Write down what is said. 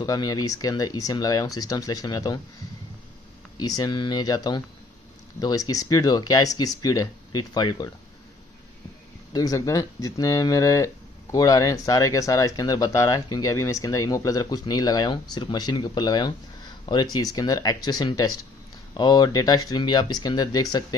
मैं अभी इसके अंदर ECM लगाया हूँ, सिस्टम सिलेक्शन में आता हूँ, ECM में जाता हूँ। देखो इसकी स्पीड देखो क्या इसकी स्पीड है, read fault code देख सकते हैं, जितने मेरे कोड आ रहे हैं सारे के सारा इसके अंदर बता रहा है, क्योंकि अभी मैं इसके अंदर इमोप्लाइजर कुछ नहीं लगाया हूँ, सिर्फ मशीन के ऊपर लगाया हूँ। और एक चीज़ इसके अंदर एक्चुएशन टेस्ट और डेटा स्ट्रीम भी आप इसके अंदर देख सकते हैं।